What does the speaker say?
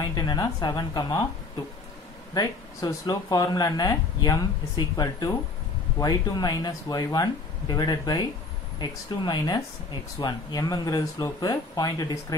Point என்னன்னா 7, 2, right? So slope formula என்ன? M is equal to y2 minus y1 divided by x2 minus x1. Mங்கிறது slope, point describe.